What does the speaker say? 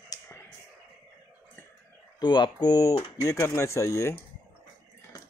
तो आपको ये करना चाहिए।